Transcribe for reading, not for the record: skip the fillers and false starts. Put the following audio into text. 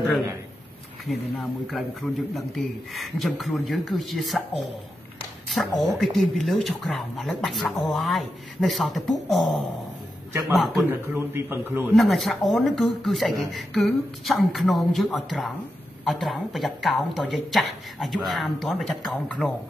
ត្រូវហើយ គ្មាននរណាមួយក្រៅពីខ្លួនយើងដឹងទេ។ អញ្ចឹងខ្លួនយើងគឺជាស្រៈអ ស្រៈអគេទាញពីលើចុះក្រោម ឥឡូវបាច់ស្រៈអហើយ នៅសល់តែពួកអ។ អញ្ចឹងបានពុទ្ធថាខ្លួនទីពឹងខ្លួន ហ្នឹងហើយ។ ស្រៈអហ្នឹងគឺស្អីគេ? គឺឆ្អឹងខ្នងយើងឲ្យត្រង់ ឲ្យត្រង់ ប្រយ័ត្នកោងតយាយចាស់អាយុ50មិនទាន់ ប្រយ័ត្នកោងខ្នង។